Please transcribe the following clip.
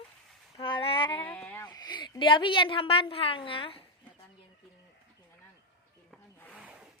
พอแล้ว แล้ว เดี๋ยวพี่เย็นทำบ้านพังนะ เดี๋ยวตอนเย็นกินอันนั้นกินข้าวเหนียว.